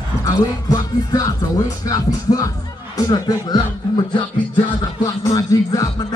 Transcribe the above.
I went pocket out, I went clap it fast. You know take long for my drop it jazz, I fast my jigs up my.